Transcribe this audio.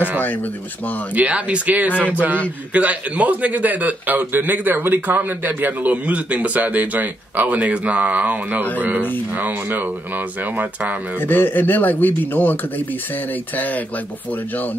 That's why I ain't really respond. Yeah, I be scared sometimes. Cause most niggas that the niggas that really comment that be having a little music thing beside their joint. Other niggas, nah, I don't know, bro. I don't know. You know what I'm saying? What my time is. And then like we be knowing cause they be saying they tag like before the joint.